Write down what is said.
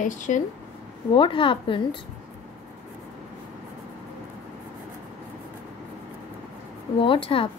Question: what happened? What happened?